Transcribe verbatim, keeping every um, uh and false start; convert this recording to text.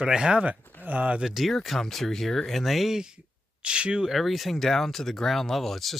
But I haven't. Uh, the deer come through here and they chew everything down to the ground level. It's just